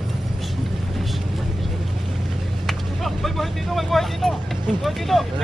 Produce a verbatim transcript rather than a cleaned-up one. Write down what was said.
May buhay dito, may buhay dito! Buhay dito!